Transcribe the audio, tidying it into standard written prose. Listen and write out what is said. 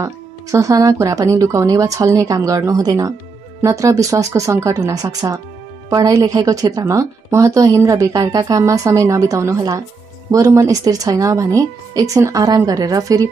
ससाना कुरा पनि लुकाउने वा छल्ने काम गर्नु हुँदैन, नत्र विश्वासको संकट हुन सक्छ। पढाइ लेखाइको क्षेत्रमा महत्वहीन र बेकारका काममा समय नबिताउनुहोला। बरु मन स्थिर छैन भने एकछिन आराम गरेर फेरि।